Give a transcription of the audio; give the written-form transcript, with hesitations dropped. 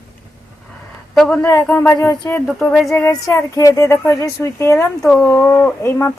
তো বন্ধুরা এখন বাজে হচ্ছে 2টো বেজে গেছে, আর খেয়ে দিয়ে দেখো যে শুইতে এলাম। তো এইমাত্র।